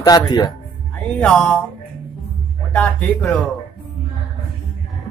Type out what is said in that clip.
Tadi ya? Iya. Tadi lho.